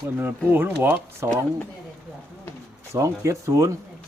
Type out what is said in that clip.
เพิ่นปู่เพิ่นบอก 270